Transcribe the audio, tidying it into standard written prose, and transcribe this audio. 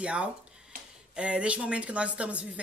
Neste momento que nós estamos vivendo.